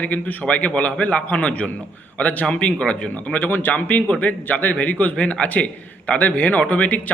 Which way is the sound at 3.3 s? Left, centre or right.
Left.